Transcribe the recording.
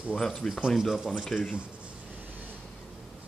Will have to be cleaned up on occasion.